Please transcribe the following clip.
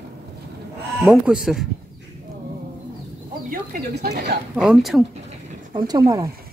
몽쿠스. 미어캣 여기 서 있다. 엄청 엄청 많아.